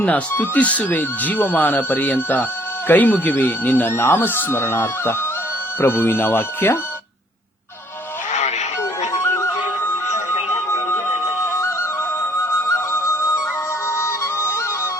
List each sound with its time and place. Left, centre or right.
0.0 s speech: left
8.8 s music: left
11.4 s music: left